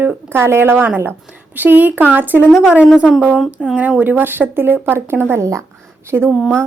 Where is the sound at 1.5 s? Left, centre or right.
Right.